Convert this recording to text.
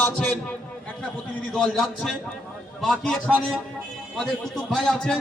আছেন, একটা প্রতিনিধি দল যাচ্ছে। বাকি এখানে আমাদের কুতুব ভাই আছেন।